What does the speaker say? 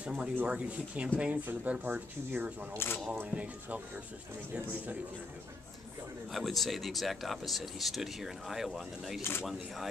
Somebody who argues he campaigned for the better part of 2 years on overhauling the nation's healthcare system and did what he said he was going to do. I would say the exact opposite. He stood here in Iowa on the night he won the